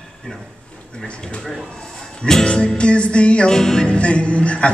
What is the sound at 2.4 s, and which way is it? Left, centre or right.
A man's voice, left.